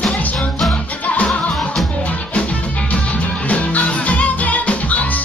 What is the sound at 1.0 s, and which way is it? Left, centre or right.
Music, left.